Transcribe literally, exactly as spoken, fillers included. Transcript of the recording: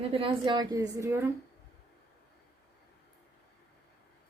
Biraz yağ gezdiriyorum.